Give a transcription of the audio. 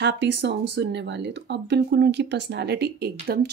Happy song सुनने वाले, तो अब बिल्कुल उनकी पर्सनालिटी एकदम।